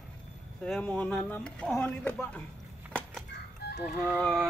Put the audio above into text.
Saya mau nanam pohon itu, Pak. Pohon.